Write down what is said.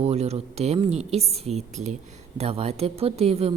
Кольору, темні і світлі. Давайте подивимося.